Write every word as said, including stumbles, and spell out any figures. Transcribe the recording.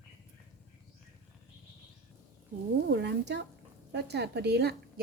โอ้ ลำเจ้า รสชาติพอดีละ